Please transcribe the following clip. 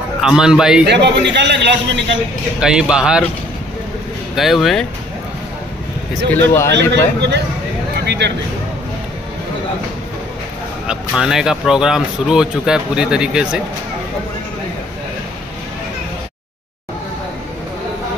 अमन भाई निकाल ग्लास में निकाल, कहीं बाहर गए हुए हैं, इसके लिए वो आ नहीं पाए। अभी इधर। अब खाने का प्रोग्राम शुरू हो चुका है पूरी तरीके से।